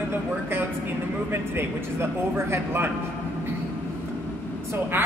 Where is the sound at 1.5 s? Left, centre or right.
Right.